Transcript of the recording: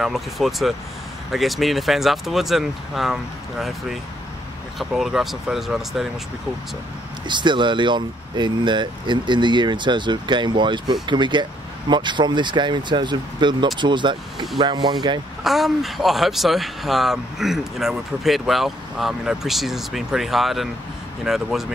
I'm looking forward to, I guess, meeting the fans afterwards and hopefully a couple of autographs and photos around the stadium, which would be cool. So it's still early on in the year in terms of game-wise, but can we get much from this game in terms of building up towards that round one game? I hope so. We're prepared well. Pre-season's been pretty hard, and the boys have been